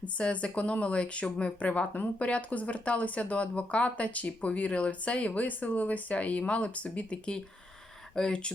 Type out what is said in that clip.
Це зекономило, якщо б ми в приватному порядку зверталися до адвоката, чи повірили в це і виселилися, і мали б собі такий.